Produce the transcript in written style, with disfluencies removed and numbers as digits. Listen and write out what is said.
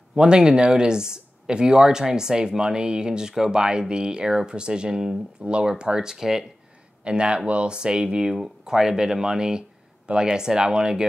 One thing to note is if you are trying to save money, you can just go buy the Aero Precision lower parts kit, and that will save you quite a bit of money. But like I said, I want to go